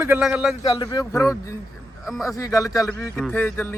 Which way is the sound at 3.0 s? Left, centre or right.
Centre.